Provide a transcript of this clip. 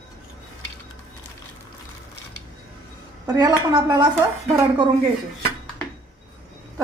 तर याला पण आपल्याला असं भरड करून घ्यायचे.